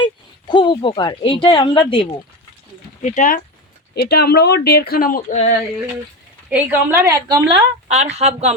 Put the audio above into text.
খুব উপকার। এইটাই আমরা দেব। এটা এটা আমরাও দেড়খানা এই গামলার এক গামলা আর হাফ গামলা।